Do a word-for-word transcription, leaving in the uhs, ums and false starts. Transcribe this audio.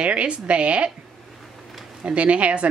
There is that. And then it has